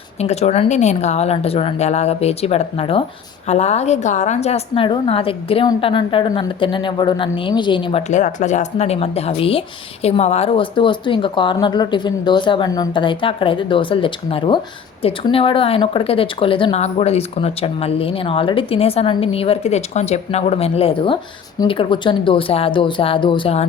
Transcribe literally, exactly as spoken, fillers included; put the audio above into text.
ఇంకా చూడండి, నేను కావాలంటే చూడండి ఎలాగ పేచీ పెడుతున్నాడో, అలాగే గారాం చేస్తున్నాడు. నా దగ్గరే ఉంటానంటాడు, నన్ను తిననివ్వడు, నన్ను ఏమి చేయనివ్వట్లేదు, అట్లా చేస్తున్నాడు ఈ మధ్య హవి. ఇక మా వారు వస్తూ వస్తూ ఇంకా కార్నర్లో టిఫిన్ దోశ బండి ఉంటుంది, అయితే అక్కడైతే దోశలు తెచ్చుకున్నారు. తెచ్చుకునేవాడు ఆయన ఒక్కడికే తెచ్చుకోలేదు, నాకు కూడా తీసుకుని వచ్చాడు మళ్ళీ. నేను ఆల్రెడీ తినేసానండి, నీ వరకే తెచ్చుకొని చెప్పినా కూడా వినలేదు. ఇంక ఇక్కడ కూర్చొని దోశ దోశ దోశ.